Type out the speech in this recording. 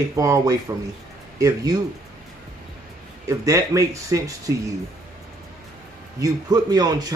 Far away from me. If that makes sense to you, you put me on.